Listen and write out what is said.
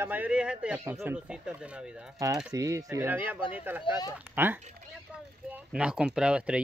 La mayoría de gente ya puso lucitas de Navidad. Ah, sí, sí. Se mira bien bonitas las casas. ¿Ah? No has comprado estrellitas.